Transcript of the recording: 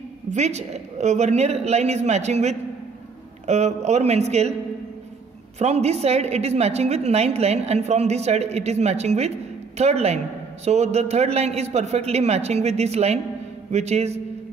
Which vernier line is matching with our main scale. From this side it is matching with ninth line, and from this side it is matching with third line. So the third line is perfectly matching with this line, which is